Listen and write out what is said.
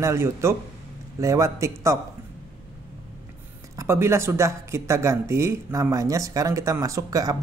YouTube lewat TikTok. Apabila sudah kita ganti namanya, sekarang kita masuk ke